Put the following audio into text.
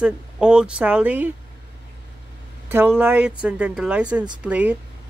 An old Sally, tail lights, and then the license plate.